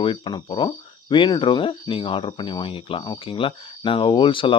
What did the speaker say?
Provide பண்ண போகிறோம். வேணுன்றவங்க நீங்கள் ஆர்டர் பண்ணி வாங்கிக்கலாம். ஓகேங்களா? நாங்கள் ஹோல்சேலாக.